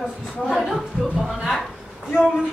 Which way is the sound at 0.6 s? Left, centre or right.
Centre.